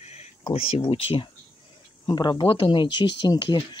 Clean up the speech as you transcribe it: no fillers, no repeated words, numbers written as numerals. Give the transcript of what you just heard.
Классивучие. Обработанные, чистенькие.